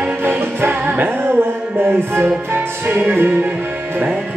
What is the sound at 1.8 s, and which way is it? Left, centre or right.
Music, right.